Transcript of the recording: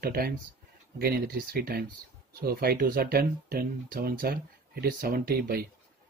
times, again it is 3 times. So 5 2s are 10, 10 7s are, it is 70 by.